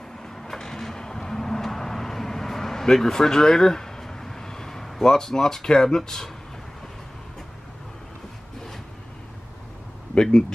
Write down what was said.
Big refrigerator. Lots and lots of cabinets. Big